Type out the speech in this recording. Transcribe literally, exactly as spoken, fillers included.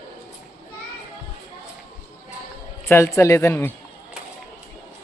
चल चल, येतो मी.